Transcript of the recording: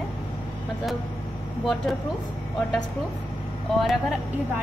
मतलब water proof और dust proof. और अगर ये गाड़ी